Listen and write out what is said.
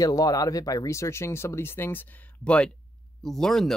Get a lot out of it by researching some of these things, but learn